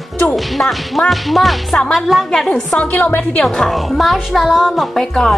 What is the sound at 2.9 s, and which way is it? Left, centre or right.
Speech, left.